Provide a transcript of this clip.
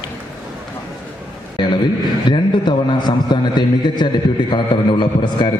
കാലയളവിൽ 2 തവണ സംസ്ഥാനത്തെ മികച്ച ഡെപ്യൂട്ടി കളക്ടറിനുള്ള പുരസ്കാരം.